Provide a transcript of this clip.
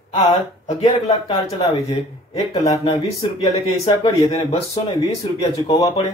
R 11 કલાક car ચલાવે છે. એક કલાકના 20 રૂપિયા લેખે હિસાબ કરીએ તો એને 220 રૂપિયા ચૂકવવા પડે.